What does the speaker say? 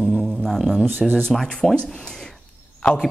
nos seus smartphones. Ao que